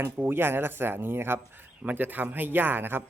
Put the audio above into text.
การปูหญ้าในลักษณะนี้นะครับ มันจะทำให้หญ้านะครับ